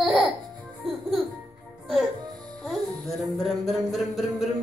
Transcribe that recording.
Birim birim birim birim birim birim.